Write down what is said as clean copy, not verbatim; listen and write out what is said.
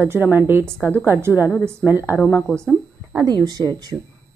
ఖర్జూరా మన డేట్స్ కాదు, ఖర్జూరాలు, అది స్మెల్ అరోమా కోసం అది యూజ్ చేయొచ్చు.